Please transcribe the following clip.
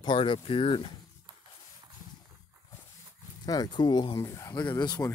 Part up here, and kind of cool. I mean, look at this one.